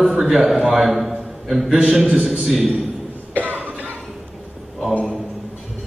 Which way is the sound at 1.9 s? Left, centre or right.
Right.